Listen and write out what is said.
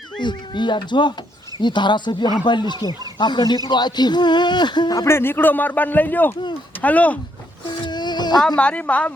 ઈ આમ જો, ઈ ધારાસભ્ય સંભાળી લઈશ કે આપણે નીકળો આથી, આપણે નીકળો, માર બાન લઈ લ્યો. હાલો, આ મારી માં.